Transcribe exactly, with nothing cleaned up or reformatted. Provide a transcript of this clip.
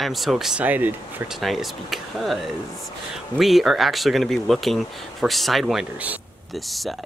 I'm so excited for tonight is because we are actually gonna be looking for Sidewinders. The